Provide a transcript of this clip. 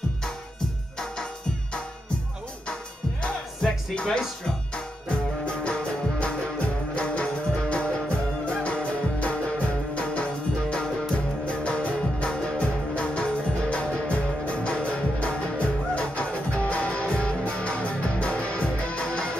Sexy bass drum.